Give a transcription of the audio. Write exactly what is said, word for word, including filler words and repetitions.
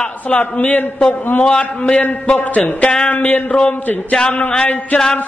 ស្លុត មានពុកមាត់ មានពុកចង្កា មានរោមចិញ្ចើមនឹងឯងច្រើន។